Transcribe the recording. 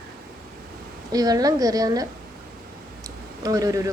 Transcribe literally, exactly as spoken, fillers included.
ഈ വെള്ളം കയറിയതിന് ഒരു ഒരു.